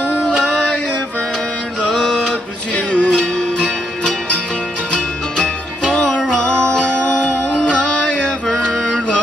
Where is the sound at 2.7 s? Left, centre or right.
Left.